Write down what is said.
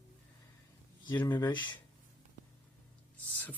25.